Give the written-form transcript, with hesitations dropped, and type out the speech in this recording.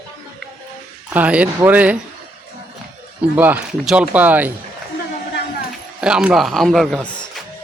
হ্যাঁ, এরপরে বাহ, জলপাই, আমড়ার গাছ।